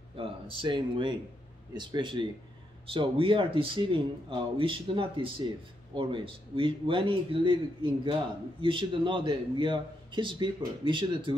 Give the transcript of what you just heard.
Same way, especially. So we are deceiving. We should not deceive always. When we believe in God, you should know that we are His people. We should do.